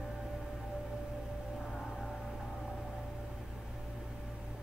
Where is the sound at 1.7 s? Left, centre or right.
Centre.